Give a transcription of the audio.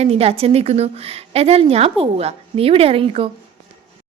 നിന്റെ അച്ഛൻ നിൽക്കുന്നു. ഏതായാലും ഞാൻ പോവുക, നീ ഇവിടെ ഇറങ്ങിക്കോ.